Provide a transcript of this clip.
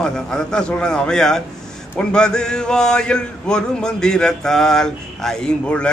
அதைத்தான் சொல்றாங்க ஔவையார். 9 வாயில் ஒரு மந்திரத்தால் ஐம்புல.